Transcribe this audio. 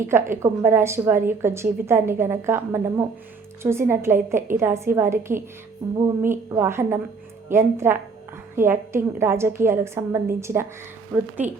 ఇక కుంభరాశి వారి యొక్క జీవితాన్ని గనక మనము చూసినట్లయితే ఈ రాశి వారికి భూమి, వాహనం, యంత్ర, యాక్టింగ్, రాజకీయాలకు సంబంధించిన వృత్తి.